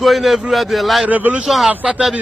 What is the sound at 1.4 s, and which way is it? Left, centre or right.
Speech, centre.